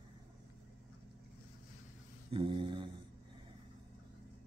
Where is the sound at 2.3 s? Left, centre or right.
Right.